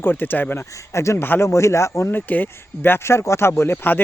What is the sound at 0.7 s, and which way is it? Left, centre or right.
Speech, left.